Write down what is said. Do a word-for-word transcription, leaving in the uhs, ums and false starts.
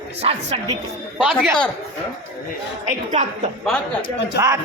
सात साठ. पाच घ्या. एकाहत्तर. बहात्तर.